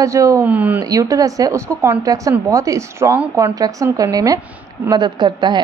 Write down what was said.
जो यूटरस है उसको कॉन्ट्रैक्शन, बहुत ही स्ट्रॉन्ग कॉन्ट्रैक्शन करने में मदद करता है।